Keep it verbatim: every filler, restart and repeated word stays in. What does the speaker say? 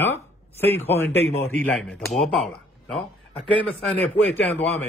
နော်။ စိန်ခေါ်ရင်တိမ်ပေါ်ထိလိုက်မယ်သဘောပေါက်လားနော်။အကဲမဆန်းတဲ့ပွဲကြံသွားမယ်။